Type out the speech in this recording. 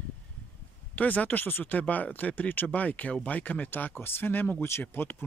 To je zato što su te priče bajke, a u bajkama je tako, sve nemoguće je potpuno.